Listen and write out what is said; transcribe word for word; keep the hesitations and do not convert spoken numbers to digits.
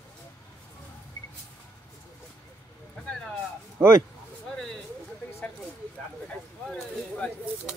ওই।